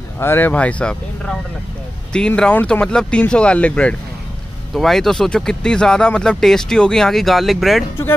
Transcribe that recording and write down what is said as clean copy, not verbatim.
अरे भाई साहब 3 राउंड लगते हैं। 3 राउंड तो मतलब 300 गार्लिक ब्रेड। तो भाई तो सोचो कितनी ज़्यादा मतलब टेस्टी होगी यहाँ की गार्लिक ब्रेड। चुके।